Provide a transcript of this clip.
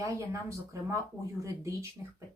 Нам, зокрема, у юридичних питаннях.